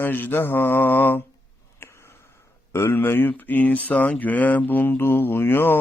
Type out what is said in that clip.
Ejdeha. Ölmeyip İsa göğe bulduğu yol.